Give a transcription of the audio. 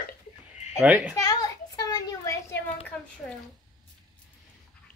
Right? If you tell someone you wish, it won't come true.